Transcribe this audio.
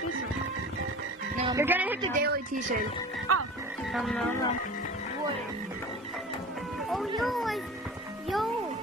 You're gonna hit the Daily T-shirt. Oh. No, no, no. Oh, yo.